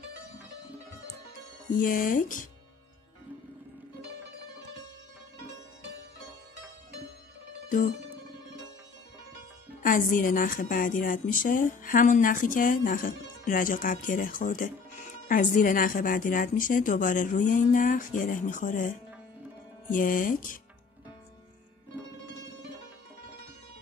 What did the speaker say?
1، 2. از زیر نخ بعدی رد می‌شه، همون نخی که نخ رج قبل گره خورده، از زیر نخ بعدی رد می‌شه، دوباره روی این نخ گره می‌خوره. 1.